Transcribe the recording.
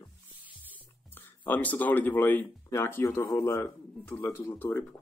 Ale místo toho lidi volejí nějakýho tohle, tu zlatou rybku.